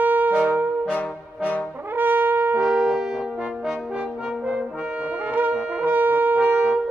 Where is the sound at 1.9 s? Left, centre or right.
Right.